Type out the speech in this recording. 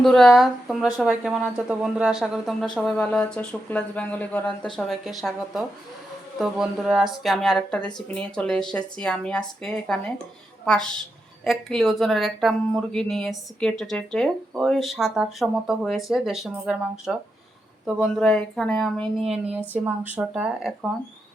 বন্ধুরা, তোমরা সবাই কেমন আছো? তো বন্ধুরা, আশা করি তোমরা সবাই ভালো আছো। শুক্লাজ বেঙ্গলি গরান্তে সবাইকে স্বাগত। তো বন্ধুরা, আজকে আমি আরেকটা রেসিপি নিয়ে চলে এসেছি। আমি আজকে এখানে 1 কিলো ওজনের একটা মুরগি নিয়ে এসেছি, কেটে টেটে ওই 700-800 মতো হয়েছে দেশি মুরগের মাংস। তো বন্ধুরা, এখানে আমি নিয়ে নিয়েছি মাংসটা। এখন।